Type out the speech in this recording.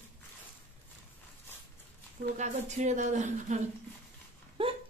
পুরো কাগজ ছিঁড়ে দাও দরকার।